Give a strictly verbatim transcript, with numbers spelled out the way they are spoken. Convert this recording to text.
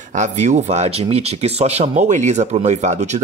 A viúva admite que só chamou Elisa para o noivado de